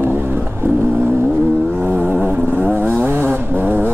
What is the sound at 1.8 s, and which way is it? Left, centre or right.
Vehicle, right.